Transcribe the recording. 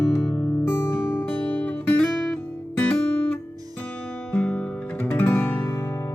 (no speech)